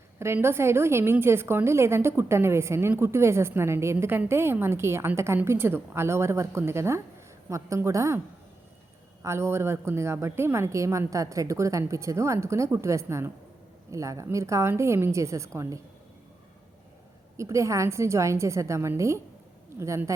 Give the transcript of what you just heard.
రెండో side hemming చేసుకోండి, లేదంటే కుట్టనే వేసాను. నేను కుట్టు వేసేస్తున్నానండి, ఎందుకంటే మనకి అంత కనిపించదు. All over work ఉంది కదా, మొత్తం కూడా all over work ఉంది కాబట్టి మనకి ఏమంత థ్రెడ్ కూడా కనిపించదు, అందుకనే కుట్టు వేస్తున్నాను ఇలాగా. మీరు కావాలంటే హెమ్మింగ్ చేసేసుకోండి. ఇప్పుడు ఈ హ్యాండ్స్ని జాయిన్ చేసేద్దామండి. ఇదంతా.